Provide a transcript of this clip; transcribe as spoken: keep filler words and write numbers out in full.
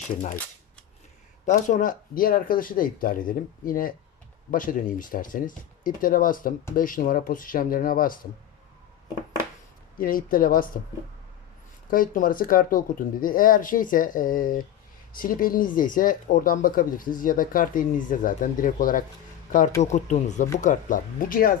Yerine ait. Daha sonra diğer arkadaşı da iptal edelim. Yine başa döneyim isterseniz. İptale bastım. beş numara P O S işlemlerine bastım. Yine iptale bastım. Kayıt numarası kartı okutun dedi. Eğer şeyse e, slip elinizdeyse oradan bakabilirsiniz. Ya da kart elinizde zaten direkt olarak kartı okuttuğunuzda bu kartla bu cihaz.